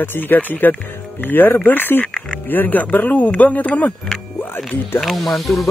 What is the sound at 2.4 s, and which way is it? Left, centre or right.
Speech, left.